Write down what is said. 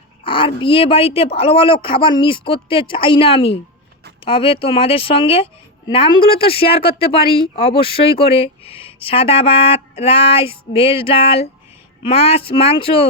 আর বিয়ে বাড়িতে ভালো ভালো খাবার মিস করতে চাই না আমি। তবে তোমাদের সঙ্গে নামগুলো তো শেয়ার করতে পারি অবশ্যই করে। সাদা ভাত, রাইস, ভেজ ডাল, মাছ, মাংস।